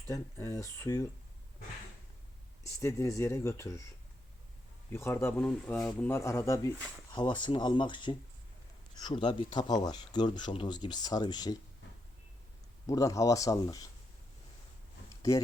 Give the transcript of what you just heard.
Üstten suyu istediğiniz yere götürür. Yukarıda bunlar arada bir havasını almak için şurada bir tapa var. Görmüş olduğunuz gibi sarı bir şey. Buradan havası alınır. Diğer